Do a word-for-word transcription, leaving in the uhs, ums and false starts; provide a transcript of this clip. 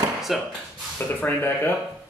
So, put the frame back up.